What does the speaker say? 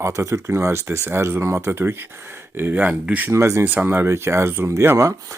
Atatürk Üniversitesi, Erzurum Atatürk. Yani düşünmez insanlar belki Erzurum diye ama.